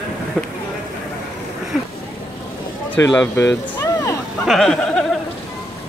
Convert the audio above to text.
Two lovebirds.